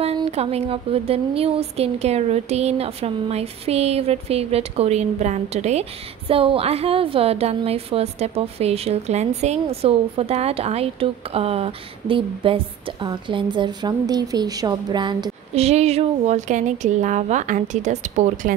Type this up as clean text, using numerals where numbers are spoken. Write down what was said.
Coming up with the new skincare routine from my favorite Korean brand today. So I have done my first step of facial cleansing. So for that I took the best cleanser from the Face Shop brand, Jeju Volcanic Lava Anti-Dust Pore Cleanser.